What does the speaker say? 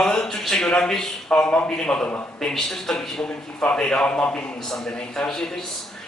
Türkçe gören bir Alman bilim adamı demiştir. Tabii ki bugünkü ifadeyle Alman bilim insanı demeyi tercih ederiz.